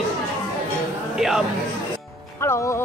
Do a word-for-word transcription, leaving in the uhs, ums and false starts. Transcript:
Yum. Hello.